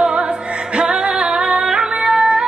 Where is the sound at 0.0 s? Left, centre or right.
Right.